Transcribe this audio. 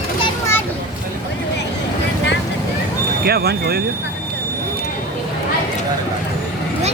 ક્યાં વંશ હોય ગયો?